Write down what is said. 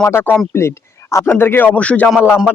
জামাটা কমপ্লিট। আপনাদেরকে অবশ্যই জামার লম্বা।